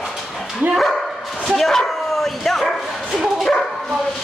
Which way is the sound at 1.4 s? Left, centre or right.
Centre.